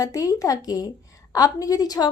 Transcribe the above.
থাকে। আপনি যদি 6।